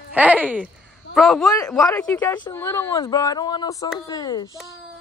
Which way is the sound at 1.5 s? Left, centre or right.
Centre.